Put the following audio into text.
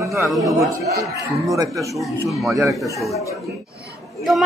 আনন্দ করছি, খুব সুন্দর একটা শো, ভীষণ মজার একটা শো হচ্ছে। তোমার।